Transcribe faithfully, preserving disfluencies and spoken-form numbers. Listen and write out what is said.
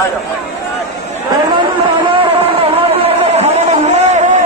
पहलवान जी।